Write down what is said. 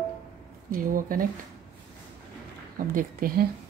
ये हुआ कनेक्ट। अब देखते हैं।